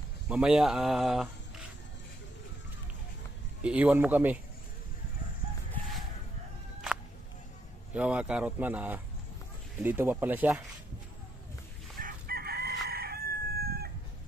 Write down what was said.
Mamaya, iiwan mo kami. Yung mga karot man, dito pa pala siya.